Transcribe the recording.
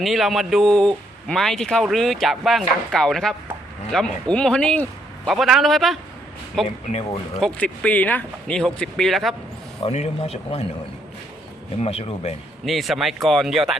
นี้เรามาดูไม้ที่เข้ารื้อจากบ้านหลังเก่านะครับ แล้ว Umoh ni berapa tahun dah, Pak? Ni boleh. 60 ปีนะ นี่ 60 ปีแล้วครับ Oh, ni dia masuk ke mana ni? Dia masuk lubang. นี่สมัยก่อน dia tak